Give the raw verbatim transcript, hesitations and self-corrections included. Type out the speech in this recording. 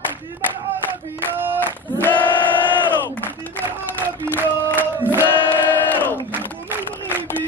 الأنظمة العربية zéro، الأنظمة العربية zéro، الحكومة المغربية.